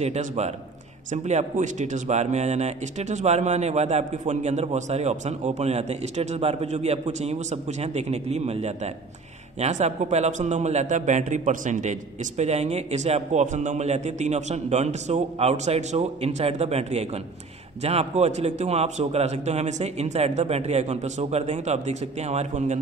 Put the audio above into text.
Status bar. Simply आपको status bar में आ जाना है। स्टेटस बार में आने के बाद आपके फ़ोन के अंदर बहुत सारे ऑप्शन ओपन हो जाते हैं। स्टेटस बार पे जो भी आपको चाहिए वो सब कुछ यहाँ देखने के लिए मिल जाता है। यहाँ से आपको पहला ऑप्शन दो मिल जाता है बैटरी परसेंटेज, इस पे जाएंगे, इसे आपको ऑप्शन दो मिल जाती है तीन option, don't show, outside show, inside the battery icon. जहाँ आपको अच्छी लगती है वहाँ आप शो करा सकते हो। हम इसे inside the battery icon पर शो कर देंगे तो आप देख सकते हैं हमारे फ़ोन के अंदर।